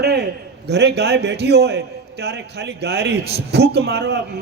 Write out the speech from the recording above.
ઘરે ગાય બેઠી હોય ત્યારે ખાલી ગાયરી ફૂંક મારવા.